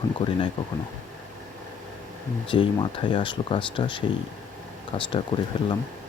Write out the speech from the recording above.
করি নাই কখনো। যেই মাথায় আসলো কাজটা, সেই কাজটা করে ফেললাম।